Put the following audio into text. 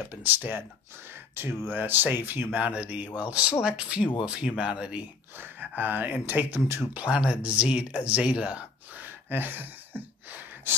Instead to save humanity, well, select few of humanity, and take them to planet Zeta.